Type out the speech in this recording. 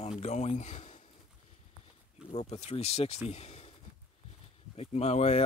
Ongoing Europa 360, making my way